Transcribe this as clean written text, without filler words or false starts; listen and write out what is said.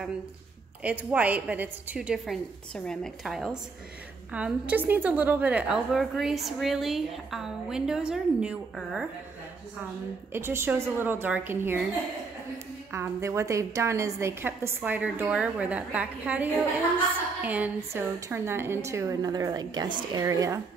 It's white, but it's two different ceramic tiles. Just needs a little bit of elbow grease, really. Windows are newer. It just shows a little dark in here. What they've done is they kept the slider door where that back patio is, and so turned that into another like guest area.